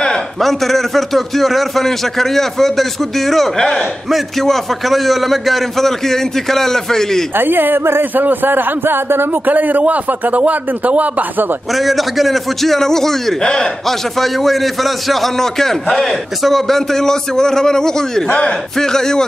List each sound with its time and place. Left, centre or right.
0.4 s a man's voice: centre
7.3 s a man's voice: right
8.0 s a man's voice: right
9.5 s a man's voice: right
11.7 s a man's voice: centre
13.4 s a man's voice: left
13.8 s a man's voice: centre